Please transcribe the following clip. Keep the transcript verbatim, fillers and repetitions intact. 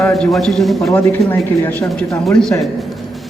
जीवाची ज्यांनी पर्वा देखील नाही केली असे आमचे तांबोळी साहेब.